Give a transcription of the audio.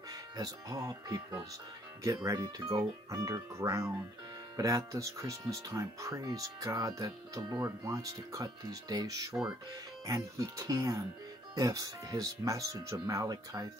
as all peoples get ready to go underground. But at this Christmas time, praise God that the Lord wants to cut these days short, and He can if His message of Malachi